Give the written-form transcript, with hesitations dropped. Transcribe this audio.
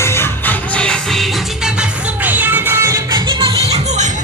ఉచిత బస్సు ప్రయాణాలు ప్రతి మహిళకు.